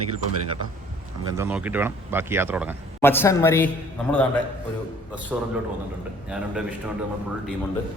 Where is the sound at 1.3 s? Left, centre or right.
Centre.